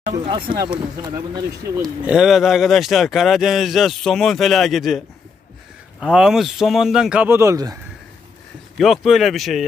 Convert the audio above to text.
Alsın ha buradan sana bunları işte koy. Evet arkadaşlar, Karadeniz'de somon felaketi. Ağımız somondan kabot oldu. Yok böyle bir şey.